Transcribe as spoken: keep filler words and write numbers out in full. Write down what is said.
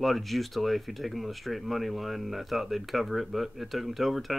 A lot of juice to lay if you take them on the straight money line, and I thought they'd cover it, but it took them to overtime.